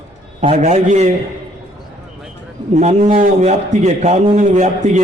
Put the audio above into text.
ಹಾಗಾಗಿ ನನ್ನ ವ್ಯಾಪ್ತಿಗೆ, ಕಾನೂನಿನ ವ್ಯಾಪ್ತಿಗೆ.